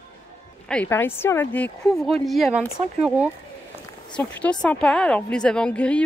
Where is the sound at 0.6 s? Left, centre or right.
Centre.